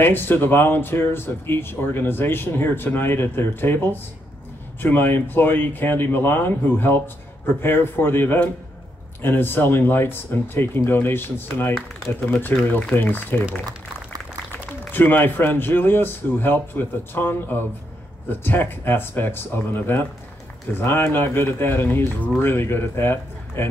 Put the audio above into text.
Thanks to the volunteers of each organization here tonight at their tables, to my employee Candy Milan, who helped prepare for the event and is selling lights and taking donations tonight at the Material Things table. To my friend Julius, who helped with a ton of the tech aspects of an event, because I'm not good at that and he's really good at that. And